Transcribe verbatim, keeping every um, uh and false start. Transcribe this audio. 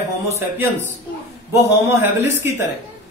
Homo sapiens, वो Homo habilis की तरह।